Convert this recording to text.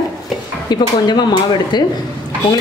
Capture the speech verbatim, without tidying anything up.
இப்போ கொஞ்சமாக மாவு எடுத்து உங்களுக்கு.